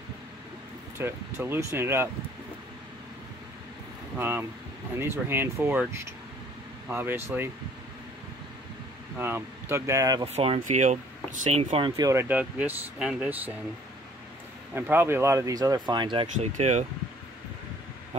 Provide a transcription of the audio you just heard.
To loosen it up. And these were hand forged, obviously. Dug that out of a farm field. Same farm field I dug this and this in. And probably a lot of these other finds actually too.